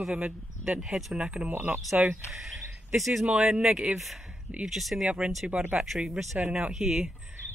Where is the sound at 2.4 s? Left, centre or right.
Centre.